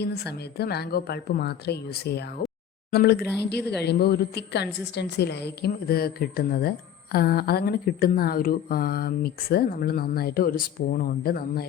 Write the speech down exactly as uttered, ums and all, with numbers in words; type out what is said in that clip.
ചെയ്യുന്ന സമയത്ത് mango pulp മാത്രമേ യൂസ് ചെയ്യാവൂ. നമ്മൾ ഗ്രൈൻഡ് ചെയ്ത് കഴിയുമ്പോൾ ഒരു തിക്ക് കൺസിസ്റ്റൻസിയിലായിരിക്കും ഇത് കിട്ടുന്നത്. അതങ്ങനെ കിട്ടുന്ന ആ ഒരു മിക്സ് നമ്മൾ നന്നായിട്ട് ഒരു സ്പൂൺ കൊണ്ട് നന്നായിട്ട്.